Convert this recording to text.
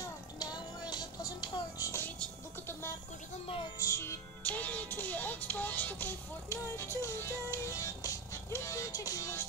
Now we're in the Pleasant Park streets. Look at the map, go to the mark sheet. Take me to your Xbox to play Fortnite today. You can take me.